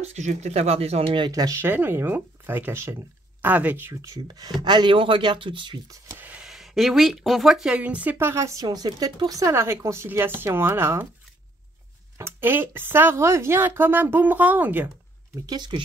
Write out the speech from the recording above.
Parce que je vais peut-être avoir des ennuis avec la chaîne, voyez-vous. Enfin, avec la chaîne, avec YouTube. Allez, on regarde tout de suite. Et oui, on voit qu'il y a eu une séparation. C'est peut-être pour ça la réconciliation, hein, là. Et ça revient comme un boomerang. Mais qu'est-ce que je